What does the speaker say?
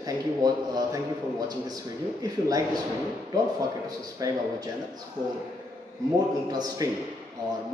Thank you for watching this video. If you like this video, don't forget to subscribe our channels for more interesting or